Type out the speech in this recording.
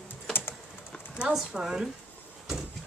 That was fun.